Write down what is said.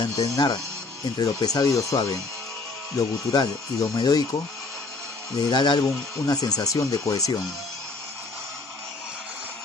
Alternar entre lo pesado y lo suave, lo gutural y lo melódico, le da al álbum una sensación de cohesión.